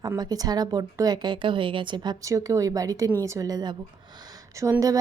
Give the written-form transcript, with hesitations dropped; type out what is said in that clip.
আমাকে ছাড়া বড্ড একা একা হয়ে গেছে, ভাবছি ওকে ওই বাড়িতে নিয়ে চলে যাব। সন্ধেবেলা।